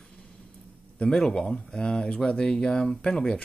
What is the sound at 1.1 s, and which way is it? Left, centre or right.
Speech, centre.